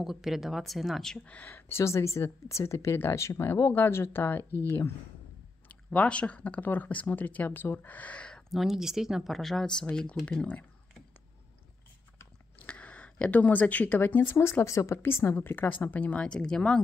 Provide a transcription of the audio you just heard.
Могут передаваться иначе. Все зависит от цветопередачи моего гаджета и ваших, на которых вы смотрите обзор. Но они действительно поражают своей глубиной. Я думаю, зачитывать нет смысла. Все подписано, вы прекрасно понимаете, где MAC,